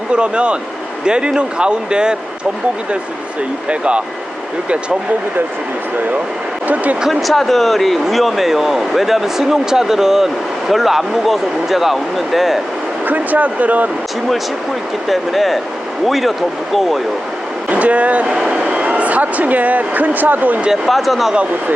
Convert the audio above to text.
그러면 내리는 가운데 전복이 될 수도 있어요. 이 배가 이렇게 전복이 될 수도 있어요. 특히 큰 차들이 위험해요. 왜냐하면 승용차들은 별로 안 무거워서 문제가 없는데 큰 차들은 짐을 싣고 있기 때문에 오히려 더 무거워요. 이제 4층에 큰 차도 이제 빠져나가고 있어요.